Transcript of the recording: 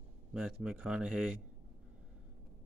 Matthew McConaughey.